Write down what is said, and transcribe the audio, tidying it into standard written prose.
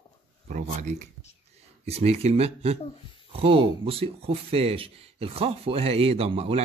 برافو عليك. اسمها إيه الكلمة؟ ها؟ خو. بصي خفاش، الخاء فوقها إيه؟ ضمة. أقول.